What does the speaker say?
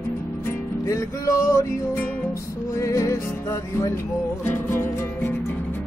Del glorioso estadio El Morro.